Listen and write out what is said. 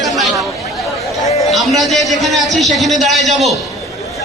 আমরা যে যেখানে আছি সেখানে দাঁড়ায় যাব।